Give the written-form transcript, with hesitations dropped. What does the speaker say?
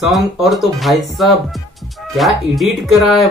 Song. और तो भाई साहब क्या एडिट करा है।